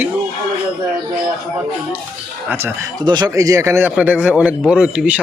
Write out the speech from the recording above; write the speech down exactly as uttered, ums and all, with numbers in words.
আচ্ছা, তো দর্শক, এই যে এখানে আপনারা দেখছেন অনেক বড় একটি বিশাল।